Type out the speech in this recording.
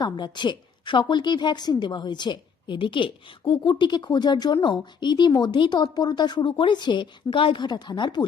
কামড়াচ্ছে। সকলকেই ভ্যাকসিন দেওয়া হয়েছে। এদিকে কুকুরটিকে খোঁজার জন্য ইতিমধ্যেই তৎপরতা শুরু করেছে গাইঘাটা থানার পুলিশ।